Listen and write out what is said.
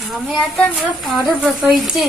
ആമിനാത്ത നിങ്ങളെ പാട് പ്രസവിച്ച്.